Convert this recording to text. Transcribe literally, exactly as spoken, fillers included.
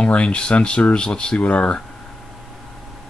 Long-range sensors. Let's see what our